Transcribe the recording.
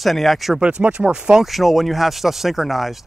Any extra, but it's much more functional when you have stuff synchronized.